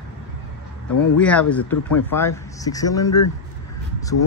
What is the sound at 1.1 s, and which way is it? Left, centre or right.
Speech, centre.